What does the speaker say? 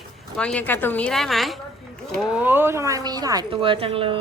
วางเรียงกันตรงนี้ได้ไหม โอ้ทำไมมีหลายตัวจังเล